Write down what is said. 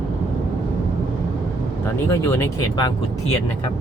ตอนนี้ก็อยู่ในเขตบางขุนเทียนนะครับ